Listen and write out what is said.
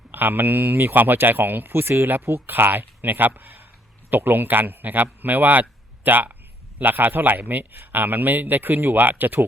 มันมีความพอใจของผู้ซื้อและผู้ขายนะครับ ตกลงกันนะครับ ไม่ว่าจะ ราคาเท่าไหร่ไม่มันไม่ได้ขึ้นอยู่ว่าจะถูก